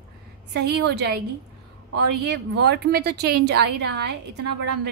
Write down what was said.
सही हो जाएगी। और ये वर्क में तो चेंज आ ही रहा है, इतना बड़ा।